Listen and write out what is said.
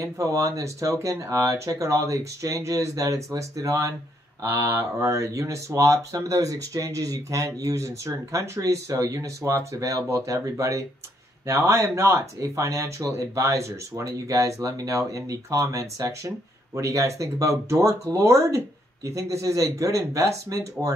Info on this token. Check out all the exchanges that it's listed on, or Uniswap. Some of those exchanges you can't use in certain countries, so Uniswap's available to everybody. Now, I am not a financial advisor, so why don't you guys let me know in the comment section. What do you guys think about Dorklord? Do you think this is a good investment or